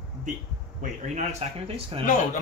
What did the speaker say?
Wait, are you not attacking with these? Can I No, I'm